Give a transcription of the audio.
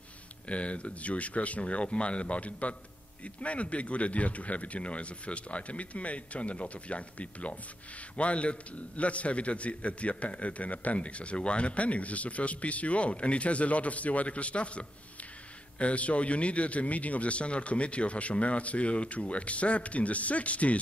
The Jewish question, we are open-minded about it, but it may not be a good idea to have it, you know, as a first item. It may turn a lot of young people off. Why let's have it at an appendix. I said, why an appendix? This is the first piece you wrote, and it has a lot of theoretical stuff there. So you needed a meeting of the Central Committee of Hashomer HaTzair to accept in the 60s.